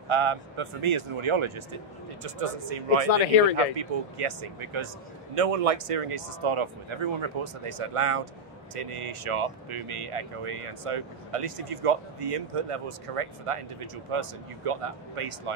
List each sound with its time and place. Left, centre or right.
0.1 s speech: right
2.2 s speech: right
3.1 s speech: left
3.7 s speech: right